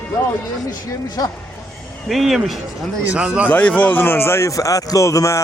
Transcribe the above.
Ya yemiş yemiş ha. Neyi yemiş? Sen Zayıf oldum ben, zayıf, etli oldum ha.